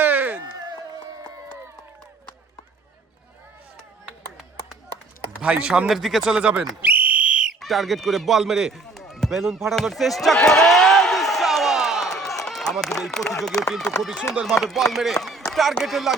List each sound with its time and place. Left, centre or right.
0.0 s a sound: right
5.4 s speech: centre
5.9 s speech: centre
6.3 s speech: centre
6.8 s whistle: right
7.6 s speech: centre
8.7 s a sound: centre
14.4 s speech: centre
15.1 s a sound: centre
15.5 s speech: centre